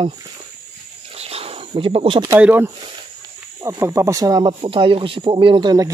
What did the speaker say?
Makipag-usap tayo doon. At magpapasalamat po tayo kasi po mayroon tayong.